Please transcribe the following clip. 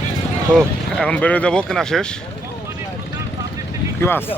তো এখন বেরোয় যাবো, কেনা শেষ। কি মাছ?